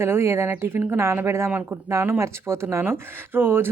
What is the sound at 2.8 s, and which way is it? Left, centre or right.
Speech, right.